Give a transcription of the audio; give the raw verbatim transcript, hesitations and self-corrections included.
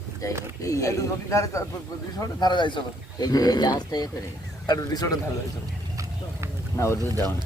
যাই হোক, এই একটু নদীর ধারে, রিসোর্টের ধারে যাই চলো। এই যে এই জাহাজটা ইয়ে করে গেছে। একটু রিসোর্টের ধারে যাই চলো। না, ওদের যাও না।